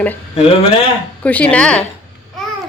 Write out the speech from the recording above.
ಮನೆ. ಖುಷಿನಾ?